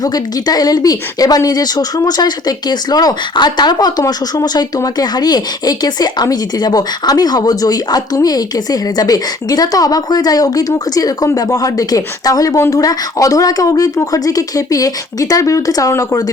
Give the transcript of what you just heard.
Advocate Gita LLB, এবার নিজের শ্বশুরমশাইয়ের সাথে কেস লড়ো, আর তারপর তোমার শ্বশুরমশাই তোমাকে হারিয়ে এই কেসে আমি জিতে যাব, আমি হব জয়ী, আর তুমি এই কেসে হেরে যাবে। গীতা তো অবাক হয়ে যায় অগ্নিত মুখার্জি এরকম ব্যবহার দেখে। তাহলে বন্ধুরা, অধরাকে অগ্নিত মুখার্জিকে খেপিয়ে গীতার বিরুদ্ধে চালনা করে দিল।